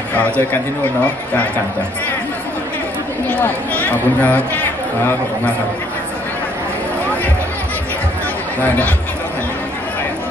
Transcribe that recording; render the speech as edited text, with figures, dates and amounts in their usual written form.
เราเจอกันที่นู่นเนาะจ้าจ้าจ้า ขอบคุณครับครับขอบคุณมากครับ ได้นะ